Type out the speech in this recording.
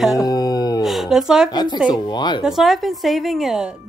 Oh, that's why I've been that takes a while. That's why I've been saving it.